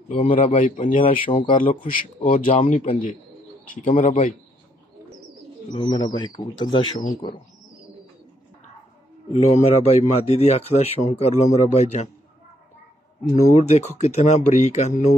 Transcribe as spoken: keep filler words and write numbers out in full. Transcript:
लो मेरा भाई, पंजे का शौक कर लो, खुश्क और जामनी पंजे, ठीक है मेरा भाई। लो मेरा भाई, कबूतर का शौक करो। लो मेरा भाई, मादी की अख का शौक कर लो मेरा भाई जान। नूर देखो कितना बरीक है नूर।